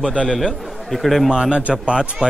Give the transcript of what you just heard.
आलेलं. इकडे मानाच्या 5.